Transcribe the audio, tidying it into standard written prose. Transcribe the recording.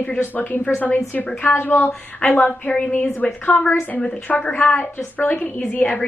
If you're just looking for something super casual, I love pairing these with Converse and with a trucker hat, just for like an easy everyday.